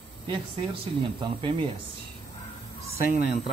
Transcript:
Terceiro cilindro, tá no PMS. 100 na entrada.